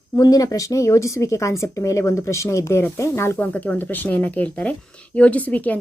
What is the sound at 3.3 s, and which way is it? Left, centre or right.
A woman's voice, centre.